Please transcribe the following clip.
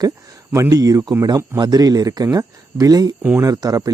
வண்டி இருக்கும் இடம் மதுரையில் இருக்குங்க. விலை ஓனர் தரப்பில்.